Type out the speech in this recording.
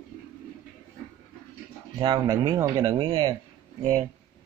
Sao nựng miếng không, cho nựng miếng nghe. Nghe.